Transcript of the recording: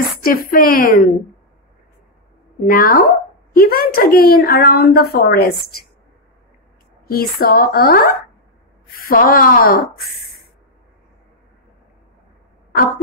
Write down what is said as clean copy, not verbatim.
Tiffin. Now he went again around the forest. He saw a fox.